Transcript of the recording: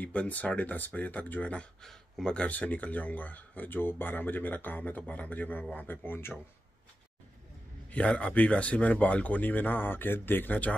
तकरीबन 10:30 बजे तक जो है ना वो मैं घर से निकल जाऊंगा। जो 12 बजे मेरा काम है तो 12 बजे मैं वहाँ पे पहुंच जाऊँ। यार अभी वैसे मैंने बालकोनी में ना आके देखना चाहा।